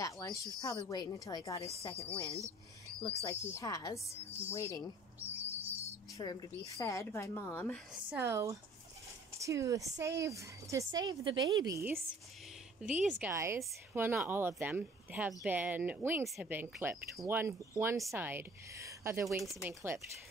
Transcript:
That one, she was probably waiting until he got his second wind. Looks like he has. I'm waiting for him to be fed by mom. So to save the babies, these guys, well, not all of them, wings have been clipped. One side of their wings have been clipped.